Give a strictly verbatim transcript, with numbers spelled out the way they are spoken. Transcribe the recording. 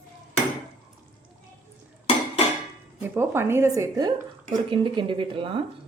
இப்போது பன்னீரை சேர்த்து ஒரு கிண்டு கிண்டி விட்டுடலாம்.